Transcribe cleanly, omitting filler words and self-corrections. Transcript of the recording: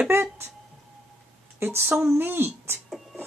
It's so neat.